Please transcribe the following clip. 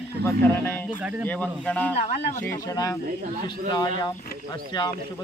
ಶುಭಕರಣೆ ಏವಂಗಣ ವಿಶೇಷಣ ವಿಶಿಷ್ಟಾಯಾಂ ಅಸ್ಯಾಂ ಶುಭ.